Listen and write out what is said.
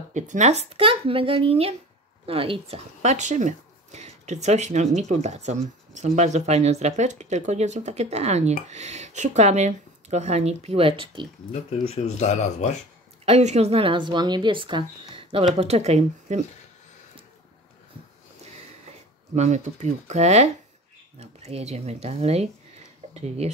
Piętnastka w Megalinie. No i co? Patrzymy, czy coś nam mi tu dadzą. Są bardzo fajne zdrapeczki, tylko nie są takie tanie. Szukamy, kochani, piłeczki. No to już ją znalazłaś. A już ją znalazłam, niebieska. Dobra, poczekaj. Mamy tu piłkę. Dobra, jedziemy dalej. Czy